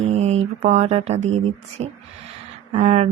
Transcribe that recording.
এই পরোটাটা দিয়ে দিচ্ছি। আর।